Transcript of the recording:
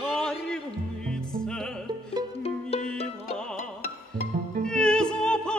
Чарівнице мила.